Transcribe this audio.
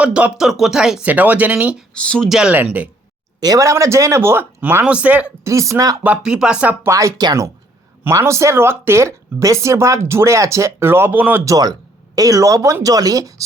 দপ্তর কোথায় সেটাও জেনে নিই, সুইজারল্যান্ডে। এবার আমরা জেনে নেব মানুষের তৃষ্ণা বা পিপাসা পায় কেন। মানুষের রক্তের বেশিরভাগ জুড়ে আছে লবণ ও জল। এই লবণ জলই